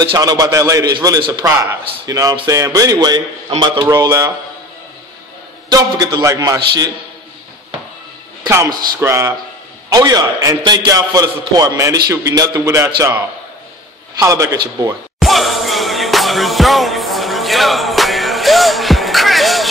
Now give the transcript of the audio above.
Let y'all know about that later. It's really a surprise. You know what I'm saying? But anyway, I'm about to roll out. Don't forget to like my shit. Comment, subscribe. Oh yeah, and thank y'all for the support, man. This shit would be nothing without y'all. Holla back at your boy. Chris Jones. Yeah. Chris.